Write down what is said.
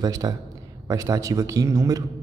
Vai estar ativo aqui em número.